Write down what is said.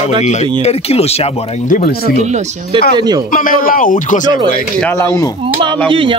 Eri kilo sia bora, inde bala silo. Tetenio. Mam elao kosa. Talauno. Mam jinya.